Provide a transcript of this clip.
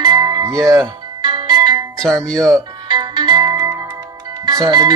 Yeah. Turn me up. Turn the